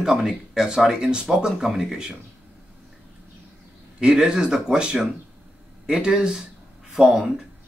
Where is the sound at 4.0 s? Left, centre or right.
Centre.